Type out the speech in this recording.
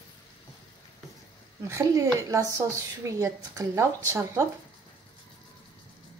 نخلي la sauce شوية تقلى وتشرب.